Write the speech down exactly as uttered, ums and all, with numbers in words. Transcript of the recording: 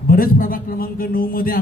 बरेच प्रभाग क्रमांक नऊ मध्ये.